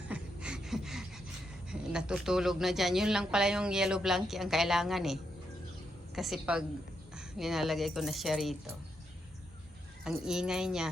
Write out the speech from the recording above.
Natutulog na dyan. Yun lang pala yung yellow blanket ang kailangan eh. Kasi pag linalagay ko na siya rito, ang ingay niya.